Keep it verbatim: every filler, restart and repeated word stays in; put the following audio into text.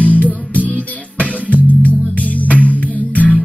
Will be there for you morning, noon, and night.